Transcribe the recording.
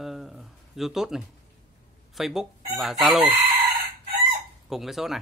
YouTube này, Facebook và Zalo cùng cái số này.